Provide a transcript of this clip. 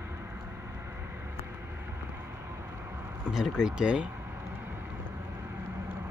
And had a great day.